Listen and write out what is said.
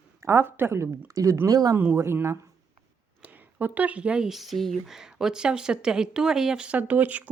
Автор Людмила Муріна. Отож я і сію. Оця вся територія в садочку.